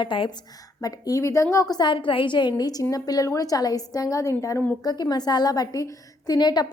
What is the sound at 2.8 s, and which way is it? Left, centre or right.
A woman's voice, left.